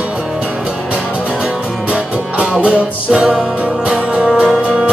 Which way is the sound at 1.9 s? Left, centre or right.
Right.